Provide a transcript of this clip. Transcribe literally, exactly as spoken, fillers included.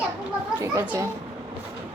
ঠিক আছে।